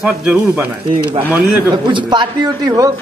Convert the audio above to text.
जरूर बनाए। ठीक बा। हमनिए के कुछ पार्टी उटी हो।